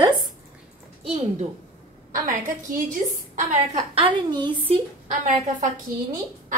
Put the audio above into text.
Indo a marca Kids, a marca Alenice, a marca Facchini, a